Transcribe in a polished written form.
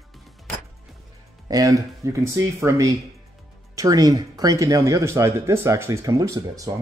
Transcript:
And you can see from me turning, cranking down the other side that this actually has come loose a bit. So I'm